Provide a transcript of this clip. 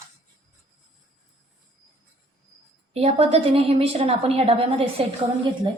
या पद्धतीने हे मिश्रण आपण ह्या डब्यामध्ये सेट करून घेतलंय.